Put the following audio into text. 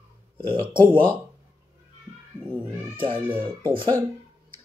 قوة تاع الطوفان.